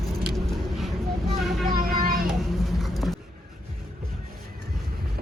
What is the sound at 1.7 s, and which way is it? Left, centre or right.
Child singing, right.